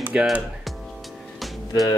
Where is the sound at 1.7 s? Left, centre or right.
Left.